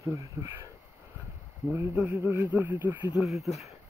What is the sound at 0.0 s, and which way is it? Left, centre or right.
Speech, right.